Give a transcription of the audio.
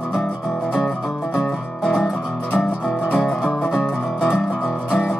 (no speech)